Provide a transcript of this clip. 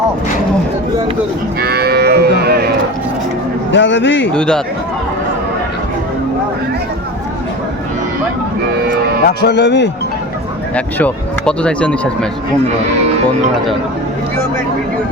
দেওয়া যাবি? দুই দাঁত। 100 নেবি? 100। কত চাইছেন শেষ ম্যাচ? 15। 15,000।